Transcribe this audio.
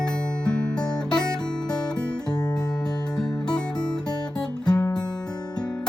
(no speech)